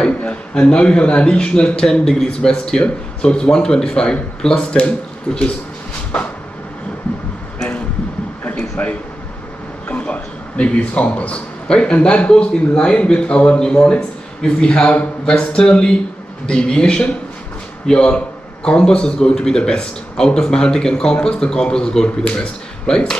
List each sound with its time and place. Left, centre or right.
0.0 s a man's voice: left
8.5 s a sound: left
9.8 s a man's voice: left